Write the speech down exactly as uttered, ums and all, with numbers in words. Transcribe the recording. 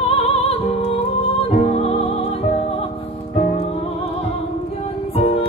누나야.